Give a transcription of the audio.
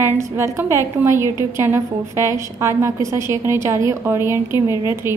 Friends, welcome back to my YouTube channel food fresh. आज मैं आपके साथ शेयर करने जा रही हूँ ओरिएंट की मिरर 3।